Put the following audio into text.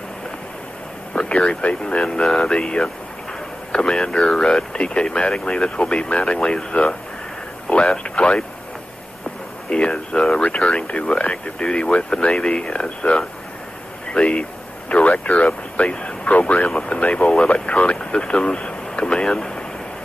For Gary Payton and the commander T.K. Mattingly, this will be Mattingly's last flight. He is returning to active duty with the Navy as the director of the space program of the Naval Electronic Systems Command.